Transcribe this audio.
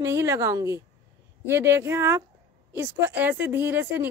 में ही लगाऊंगी। ये देखें आप, इसको ऐसे धीरे से।